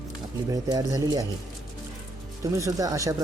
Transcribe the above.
आपली भेळ तयार झालेली आहे. तुम्हीसुद्धा अशा.